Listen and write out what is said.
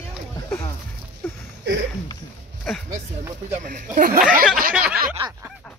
Mɛsɛ mo pagya me no.